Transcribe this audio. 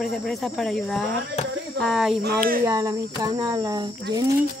Se presta para ayudar a Ismari, a la mexicana, a la Jenny.